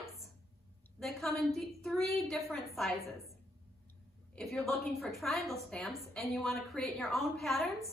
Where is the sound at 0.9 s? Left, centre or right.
Centre.